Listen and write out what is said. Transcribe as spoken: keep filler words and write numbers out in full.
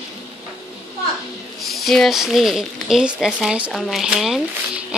Seriously, it is the size of my hand.